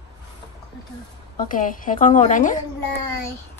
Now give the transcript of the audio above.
Ok, thế con ngồi đó nhé. Này.